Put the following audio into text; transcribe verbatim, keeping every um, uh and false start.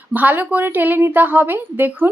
ভালো করে টেলে নিতে হবে। দেখুন।